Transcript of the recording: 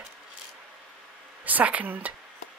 Second.